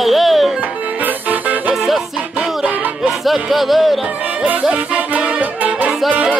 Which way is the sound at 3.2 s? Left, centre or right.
Centre.